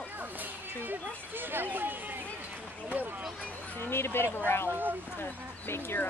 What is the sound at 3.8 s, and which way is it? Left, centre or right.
Speech, left.